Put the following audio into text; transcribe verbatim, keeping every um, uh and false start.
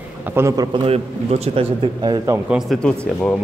A panu proponuję doczytać tą konstytucję, bo